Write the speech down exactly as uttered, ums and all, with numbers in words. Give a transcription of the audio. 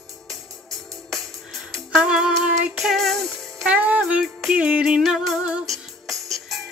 I can't ever get enough.